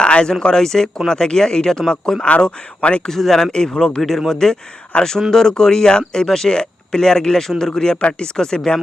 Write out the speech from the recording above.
আয়োজন করা হয়েছে কোনা থাকিয়া, এইটা তোমাক কইম। আরও অনেক কিছু জানাম এই ভ্লগ ভিডিওর মধ্যে। আর সুন্দর করিয়া এই পাশে প্লেয়ারগুলা সুন্দর করিয়া প্র্যাকটিস করছে, ব্যায়াম।